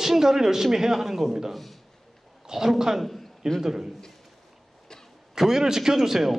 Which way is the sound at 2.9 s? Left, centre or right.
Centre.